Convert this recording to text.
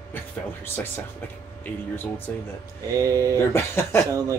Fellers, I sound like 80 years old saying that. Hey, They're back. Sound like.